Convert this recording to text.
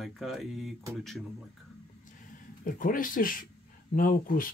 Mleka i količinu mleka. Koristiš nauku.